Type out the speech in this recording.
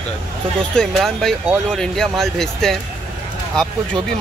तो दोस्तों इमरान भाई ऑल ओवर इंडिया माल भेजते हैं। आपको जो भी।